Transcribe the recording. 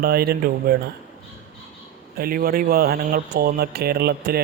2000 രൂപയാണ്. ഡെലിവറി വാഹനങ്ങൾ പോകുന്ന കേരളത്തിലെ.